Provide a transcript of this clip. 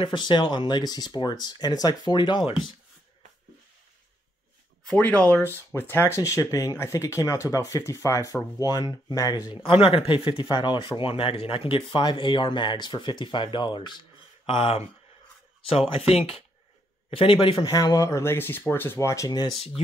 It for sale on Legacy Sports, and it's like $40. $40 with tax and shipping. I think it came out to about $55 for one magazine. I'm not going to pay $55 for one magazine. I can get 5 AR mags for $55. So I think if anybody from Howa or Legacy Sports is watching this, you